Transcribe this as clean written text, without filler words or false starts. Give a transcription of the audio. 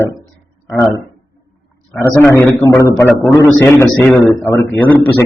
ஆனால் அரசனாக இருக்கும் பொழுது பல கொடூர செயல்கள் செய்வது அவருக்கு எதிர்ப்பு.